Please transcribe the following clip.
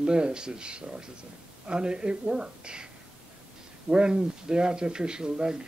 Laces sort of thing. And it worked. When the artificial leg